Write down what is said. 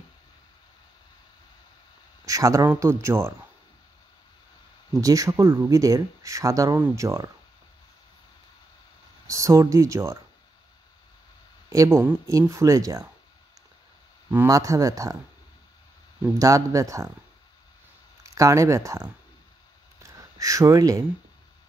সাধারণত জ্বর, যে সকল রোগীদের সাধারণ জ্বর, সর্দি জ্বর এবং ইনফ্লুয়েঞ্জা, মাথা ব্যথা, দাঁত ব্যথা, কানে ব্যথা, শরীরে।